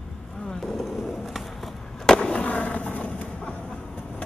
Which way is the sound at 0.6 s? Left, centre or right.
Centre.